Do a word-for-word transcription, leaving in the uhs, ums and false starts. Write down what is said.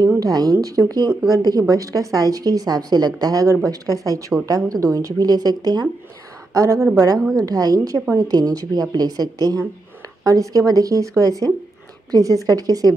हूँ ढाई इंच, क्योंकि अगर देखिए बस्ट का साइज के हिसाब से लगता है, अगर बस्ट का साइज छोटा हो तो दो इंच भी ले सकते हैं और अगर बड़ा हो तो ढाई इंच या पौने तीन इंच भी आप ले सकते हैं। और इसके बाद देखिए इसको ऐसे प्रिंसेस कट के शेप।